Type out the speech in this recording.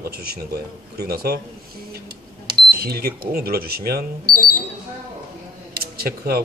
맞춰주시는 거예요. 그리고 나서 길게 꾹 눌러주시면 체크하고.